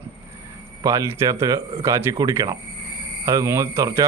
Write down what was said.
പാലിൽ ചേർത്ത് കാച്ചി കുടിക്കണം. അത് തുടർച്ചയായി.